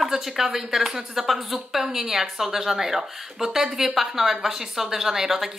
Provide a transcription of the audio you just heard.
Bardzo ciekawy, interesujący zapach, zupełnie nie jak Sol de Janeiro, bo te dwie pachną jak właśnie Sol de Janeiro, taki